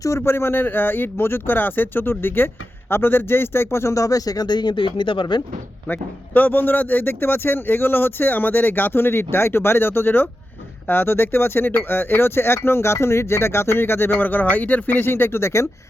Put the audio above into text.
প্রচুর পরিমাণের ইট মজুত করা আছে চতুর্দিকে। আপনাদের যে স্ট্রাইক পছন্দ হবে সেখান থেকে কিন্তু ইট নিতে পারবেন। তো বন্ধুরা দেখতে পাচ্ছেন এগুলো হচ্ছে আমাদের এই গাঁথনির ইটটা, একটু বাড়ি যত যেরো। তো দেখতে পাচ্ছেন এটা হচ্ছে ১ নং গাঁথনির ইট, যেটা গাঁথনির কাজে ব্যবহার করা হয়। ইটের ফিনিশিংটা একটু দেখেন।